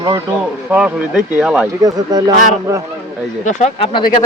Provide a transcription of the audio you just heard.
আমরা একটু সরাসরি দেখি হালাই। ঠিক আছে, তাহলে আমরা এই যে দর্শক আপনাদের কাছে।